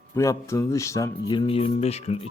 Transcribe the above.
Bu yaptığınız işlem 20-25 gün